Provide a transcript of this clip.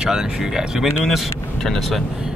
Challenge for you guys. We've been doing this, turn this way.